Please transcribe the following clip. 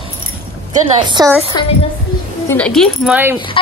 Good night. So it's time to go sleep. Do not give my.